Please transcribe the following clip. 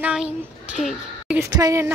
90. Biggest plane in the